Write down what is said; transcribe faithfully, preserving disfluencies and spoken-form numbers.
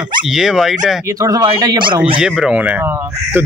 ये वाइट है, ये थोड़ा सा वाइट है, ये ब्राउन है, ये ब्राउन है। हाँ। तो।